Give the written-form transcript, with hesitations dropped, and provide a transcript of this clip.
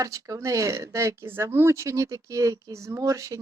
Вони деякі замучені, такі, якісь зморщені.